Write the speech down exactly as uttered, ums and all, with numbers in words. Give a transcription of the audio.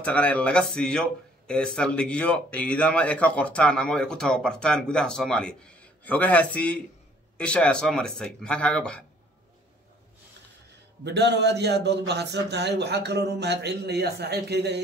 Mataqaana laga siiyo saldhigyo ciidamo ay ka qortaan ama ay ku tababartaan gudaha Soomaaliya. Xogahaasi isha ayaa soo marisay, maxaa kaaga baxay? Bidhaano, aad iyo aad baad u mahadsan tahay. Waxaa kaloon u mahad celinayaa saaxiibkayga.